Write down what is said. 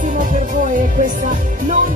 Per voi e questa non.